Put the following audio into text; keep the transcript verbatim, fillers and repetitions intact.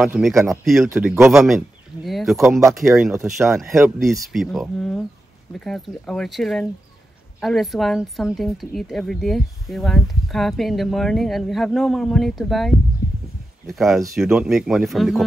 Want to make an appeal to the government Yes. to come back here in Otoxha and help these people. Mm-hmm. Because we, our children always want something to eat every day. They want coffee in the morning and we have no more money to buy. Because you don't make money from mm-hmm. the